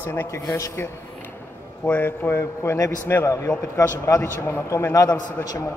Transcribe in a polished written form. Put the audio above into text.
Neke greške koje ne bi smele, ali opet kažem, radit ćemo na tome, nadam se da ćemo.